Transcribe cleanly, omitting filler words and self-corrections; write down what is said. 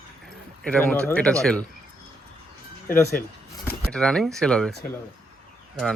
এটা এটা সেল। এটা সেল। এটা রানিং সেল হবে। সেল হবে।